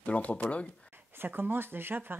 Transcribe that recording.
De l'anthropologue. Ça commence déjà par